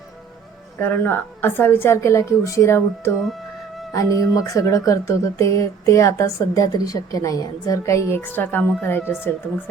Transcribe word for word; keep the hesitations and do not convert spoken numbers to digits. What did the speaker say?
कारण असा विचार केला की उशिरा उठतो आणि मग सगळं करतो, तर ते ते आता सध्या तरी शक्य नाही आहे. जर काही एक्स्ट्रा कामं करायचे असेल तर मग.